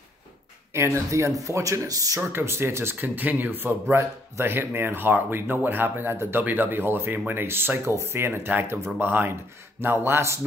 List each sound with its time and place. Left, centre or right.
0.7 s speech: right
2.3 s speech: right